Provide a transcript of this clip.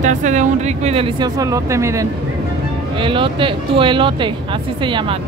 De un rico y delicioso elote, miren. Elote, tu elote, así se llama.